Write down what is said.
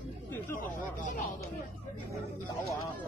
对，正好12。打我啊！